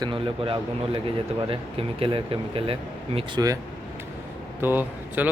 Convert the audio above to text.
নইলে পরে আগুনও লেগে যেতে পারে কেমিক্যালে কেমিক্যালে মিক্স হয়ে। তো চলো।